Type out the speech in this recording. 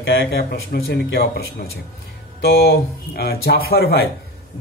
કયા કયા પ્રશ્નો છે અને કેવા પ્રશ્નો છે. તો જાફરભાઈ.